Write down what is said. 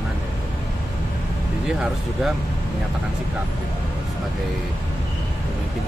Gitu. Jadi harus juga menyatakan sikap gitu sebagai pemimpin.